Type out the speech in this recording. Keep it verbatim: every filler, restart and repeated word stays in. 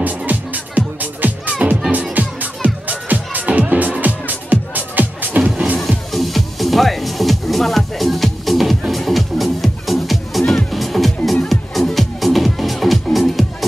হয়, ৰুমাল আছে।